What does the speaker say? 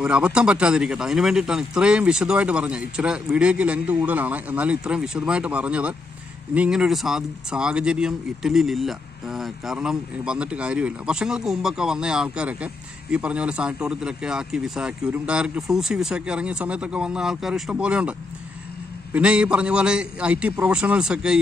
ഒരു അബദ്ധം പറ്റാതിരിക്കട്ടെ, അതിന് വേണ്ടിയിട്ടാണ് ഇത്രയും വിശദമായിട്ട് പറഞ്ഞത്. ഇച്ചിരി വീഡിയോയ്ക്ക് ലെങ്ത് കൂടുതലാണ്, എന്നാലും ഇത്രയും വിശദമായിട്ട് പറഞ്ഞത്. ഇനി ഇങ്ങനൊരു സാഹചര്യം ഇറ്റലിയിലില്ല. കാരണം വന്നിട്ട് കാര്യമില്ല. വർഷങ്ങൾക്ക് മുമ്പൊക്കെ വന്ന ആൾക്കാരൊക്കെ ഈ പറഞ്ഞ പോലെ സാനിറ്റോറിയത്തിലൊക്കെ ആക്കി വിസ ആക്കി വരും. ഡയറക്റ്റ് ഫ്ലൂസി വിസ ഒക്കെ ഇറങ്ങിയ സമയത്തൊക്കെ വന്ന ആൾക്കാർ ഇഷ്ടം പോലെയുണ്ട്. പിന്നെ ഈ പറഞ്ഞ പോലെ IT പ്രൊഫഷണൽസൊക്കെ.